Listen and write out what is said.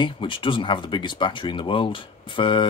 which doesn't have the biggest battery in the world. For